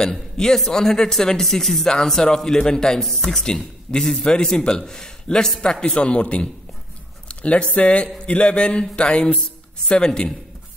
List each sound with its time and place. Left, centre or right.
0.0 s a man's voice: centre
3.0 s speech: centre
3.4 s a man's voice: centre
5.9 s speech: left